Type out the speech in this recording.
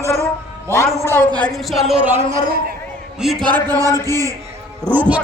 వారు కూడా ఒక 5 నిమిషాల్లో రానున్నారు. ఈ కార్యక్రమానికి రూప.